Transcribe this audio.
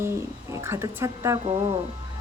가득 찼다고.